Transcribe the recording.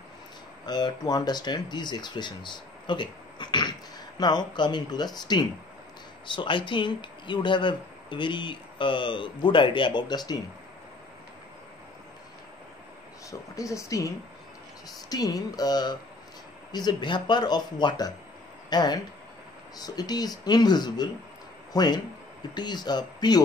to understand these expressions. Okay. Now coming to the steam. So I think you would have a very good idea about the steam. So what is a steam? So steam is a vapor of water, and so it is invisible when it is pure.